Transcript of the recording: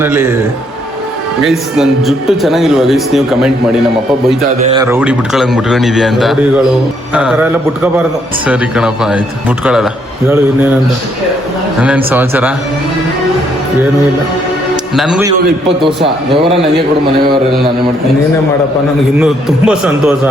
ಅಲ್ಲಿ ಗೈಸ್, ನನ್ನ ಜುಟ್ಟು ಚೆನ್ನಾಗಿಲ್ವಾ ಗೈಸ್? ನೀವು ಕಮೆಂಟ್ ಮಾಡಿ. ನಮ್ಮಪ್ಪ ಬೈತಾ ಇದೆ, ರೌಡಿ ಬಿಟ್ಕೊಳಂಗ್ ಬಿಟ್ಕೊಂಡಿದ್ಯಾ ಅಂತ. ರೌಡಿಗಳು ಆ ಥರ ಎಲ್ಲ ಬಿಟ್ಕೋಬಾರ್ದು. ಸರಿ ಕಣಪ್ಪ, ಆಯ್ತು, ಬಿಟ್ಕೊಳ್ಳಲ್ಲ. ಹೇಳು ಇನ್ನೇನಂತ. ನಾನೇನು ಸಮಾಚಾರ? ಏನೂ ಇಲ್ಲ. ನನಗೂ ಇವಾಗ 20 ವರ್ಷ. ವ್ಯವಹಾರ ನನಗೆ ಕೊಡು, ಮನೆ ವ್ಯವಹಾರ ಎಲ್ಲ ನಾನೇ ಮಾಡ್ತೀನಿ. ನೀನೇ ಮಾಡಪ್ಪ, ನನಗೆ ಇನ್ನೂ ತುಂಬಾ ಸಂತೋಷ.